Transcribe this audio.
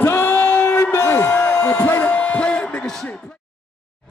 Diamond! Hey, play that nigga shit.